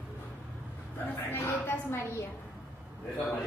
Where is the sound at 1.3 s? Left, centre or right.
Left.